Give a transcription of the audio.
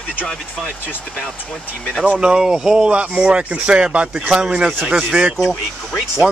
I don't know a whole lot more I can say about the cleanliness of this vehicle.